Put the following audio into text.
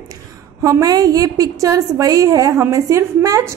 हमें ये पिक्चर्स वही है, हमें सिर्फ मैच।